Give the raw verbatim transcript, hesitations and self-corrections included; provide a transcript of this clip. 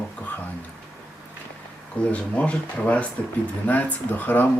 Кохання, коли вже можуть привести під вінець до храму.